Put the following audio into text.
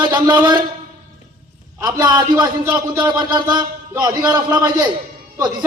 जंगलावर आपल्या आदिवासींचा कोणत्या प्रकारचा जो अधिकार असला पाहिजे तो दिसत.